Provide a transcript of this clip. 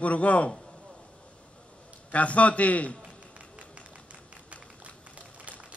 Υπουργό, καθότι